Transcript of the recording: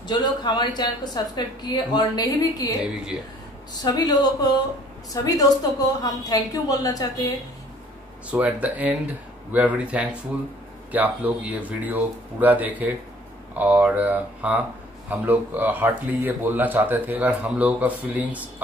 जो लोग हमारे चैनल को सब्सक्राइब किए और नहीं भी किए, सभी लोगों को, सभी दोस्तों को हम thank you बोलना चाहते हैं। So at the end we are very thankful कि आप लोग ये वीडियो पूरा देखे। और हाँ, हम लोग हार्टली ये बोलना चाहते थे, अगर हम लोगों का फीलिंग्स।